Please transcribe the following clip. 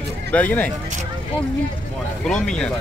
Berginang? 10 ming. Pul 10 mingdan.